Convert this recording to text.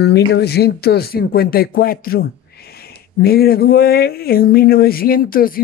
1954. Me gradué en 1950.